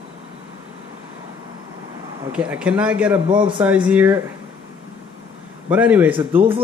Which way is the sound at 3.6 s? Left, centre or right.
Centre.